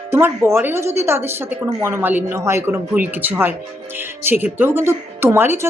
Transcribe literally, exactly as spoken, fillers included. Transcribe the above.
তোমার বরেরও যদি তাদের সাথে কোনো মনোমালিন্য হয়, কোনো ভুল কিছু হয়, সেক্ষেত্রেও কিন্তু তোমারই।